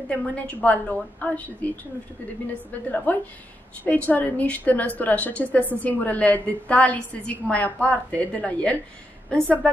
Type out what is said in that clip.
De mâneci balon, aș zice, nu știu cât de bine se vede la voi. Și pe aici are niște năsturaș. Acestea sunt singurele detalii, să zic, mai aparte de la el. Însă îmi plac.